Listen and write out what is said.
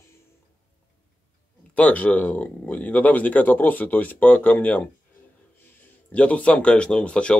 Также иногда возникают вопросы, то есть по камням. Я тут сам, конечно, сначала